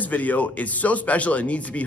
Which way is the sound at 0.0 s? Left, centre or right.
Left.